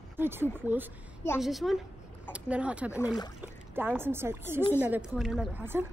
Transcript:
Two pools. Yeah. There's this one, and then a hot tub, and then down some steps, there's another pool and another hot tub.